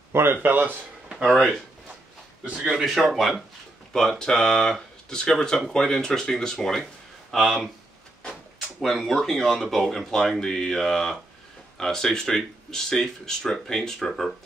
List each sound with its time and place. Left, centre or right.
0.1 s speech: right
2.4 s a man's voice: centre
2.8 s speech: centre
8.3 s drawer open or close: centre
8.8 s speech: centre